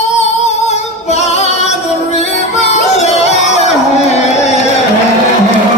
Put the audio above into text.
By the river, yeah.